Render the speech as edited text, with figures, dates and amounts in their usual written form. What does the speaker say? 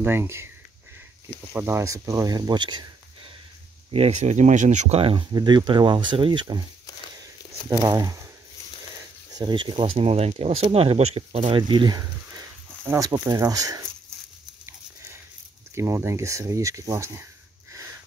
Молоденькі, які попадають суперові грибочки. Я їх сьогодні майже не шукаю, віддаю перевагу сироїжкам. Збираю. Сироїжки класні молоденькі, але все одно грибочки попадають білі. Раз попри раз. Такі молоденькі сироїжки класні.